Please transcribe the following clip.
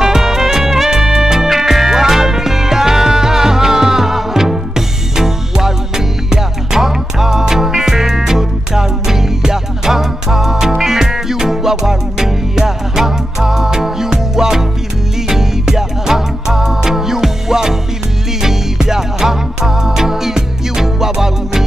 Warrior, warrior, if you a warrior, you a believer, you a believer. If you a warrior.